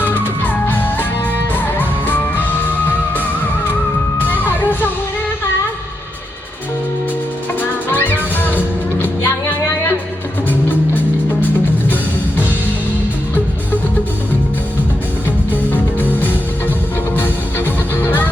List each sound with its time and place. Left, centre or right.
0.0 s music: left
4.2 s music: left
7.9 s music: left
10.5 s music: left
15.7 s music: left
18.0 s music: left